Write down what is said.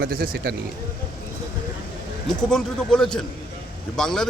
বাংলাদেশে সেটা নিয়ে। মুখ্যমন্ত্রী তো বলেছেন যে বাংলাদেশ।